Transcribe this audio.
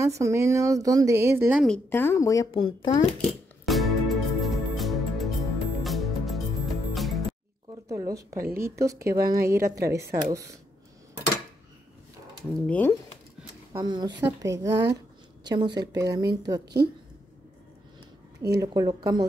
Más o menos donde es la mitad voy a apuntar. Corto los palitos que van a ir atravesados. Bien, vamos a pegar, echamos el pegamento aquí y lo colocamos.